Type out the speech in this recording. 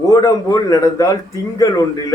ஓடம் போல் நடந்தால் திங்கள் ஒன்றில்.